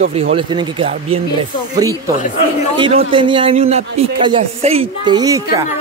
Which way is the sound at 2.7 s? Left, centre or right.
Centre.